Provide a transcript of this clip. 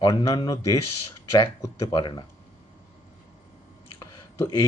অন্যান্য দেশ ট্র্যাক করতে পারে না। তো এই।